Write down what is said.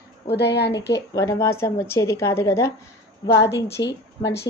ఉదయానికే వనవాసం వచ్చేది కాదు కదా. వాదించి మనిషి.